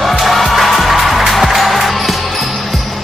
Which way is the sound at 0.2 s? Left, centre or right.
Centre.